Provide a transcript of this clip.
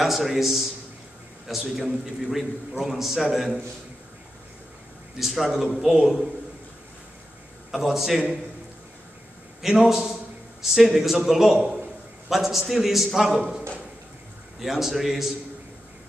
Answer is, as we can, if you read Romans 7, the struggle of Paul about sin, he knows sin because of the law, but still he struggled. The answer is,